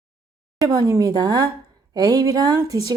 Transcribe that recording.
1번입니다. AB랑 DC가